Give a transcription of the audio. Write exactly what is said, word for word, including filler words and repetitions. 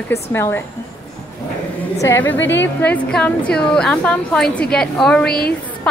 I could smell it. So everybody, please come to Ampang Point to get Ori.